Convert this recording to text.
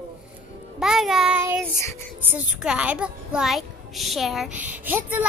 Bye guys! Subscribe, like, share, hit the